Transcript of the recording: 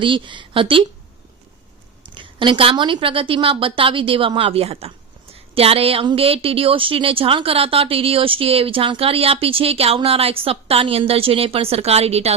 હતી અને કામોની પ્રગતિમાં બતાવી દેવામાં આવ્યા હતા. ત્યારે અંગે ટીડીઓશ્રીને જાણ કરાતા ટીડીઓશ્રીએ એવી જાણકારી આપી છે કે આવનારા એક સપ્તાહની અંદર જેને પણ સરકારી ડેટા